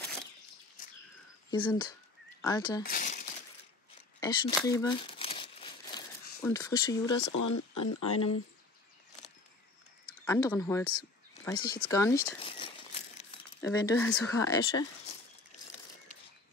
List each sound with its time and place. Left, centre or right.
1.5 s speech: centre
2.8 s a sound: left
4.2 s speech: centre
4.6 s crumpling: centre
7.3 s speech: left
10.2 s speech: centre
11.4 s crumpling: centre
13.8 s speech: centre